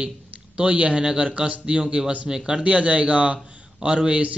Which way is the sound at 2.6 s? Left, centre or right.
Right.